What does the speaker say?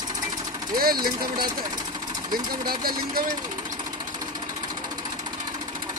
ये लिंक में डालता, लिंक में डालता, लिंक में।